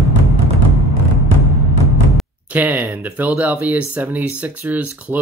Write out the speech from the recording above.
Can the Philadelphia 76ers close